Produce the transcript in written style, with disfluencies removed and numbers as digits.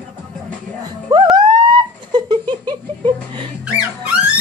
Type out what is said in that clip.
Woohoo!